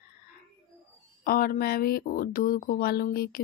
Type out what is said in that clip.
और मैं भी दूध को उबालूँगी।